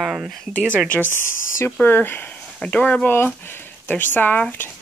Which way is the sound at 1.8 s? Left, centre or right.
Left.